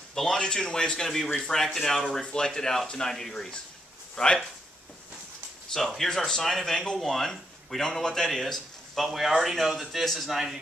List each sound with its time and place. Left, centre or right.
0.1 s speech: centre
5.7 s speech: centre